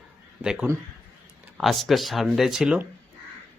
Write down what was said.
দেখুন, আজকে সানডে ছিল।